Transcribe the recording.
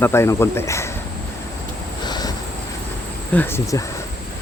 Na tayo ng konti. Ah, sinsya.